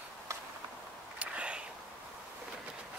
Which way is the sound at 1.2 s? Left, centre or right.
Centre.